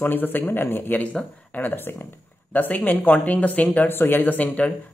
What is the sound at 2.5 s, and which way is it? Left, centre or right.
Speech, left.